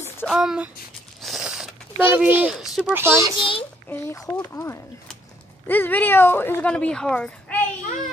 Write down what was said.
It's gonna be super fun. Hold on. This video is gonna be hard.